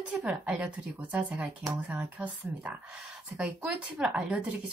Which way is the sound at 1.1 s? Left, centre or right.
Right.